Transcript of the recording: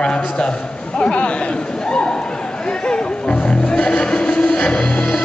Out stuff.